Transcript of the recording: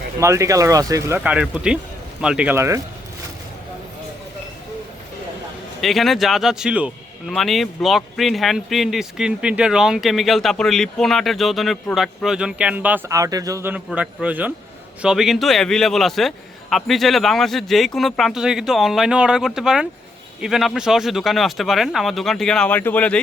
Multi কালারও আছে এগুলো, কার্ডের প্রতি মাল্টি কালারের। এখানে যা যা ছিল, মানে block print, hand print, screen প্রিন্টের রং, কেমিক্যাল, তারপরে লিপ্পন আর্টের যত ধরনের প্রোডাক্ট প্রয়োজন, ক্যানভাস আর্টের যত ধরনের প্রোডাক্ট প্রয়োজন, সবই কিন্তু অ্যাভেলেবল আছে। আপনি চাইলে বাংলাদেশের যেই কোনো প্রান্ত থেকে কিন্তু অনলাইনেও অর্ডার করতে পারেন, ইভেন আপনি সরাসরি দোকানেও আসতে পারেন। আমার দোকান ঠিকানা আবার একটু বলে দিই।